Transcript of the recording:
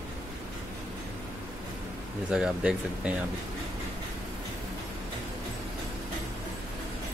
जैसा कि आप देख सकते हैं यहाँ पे।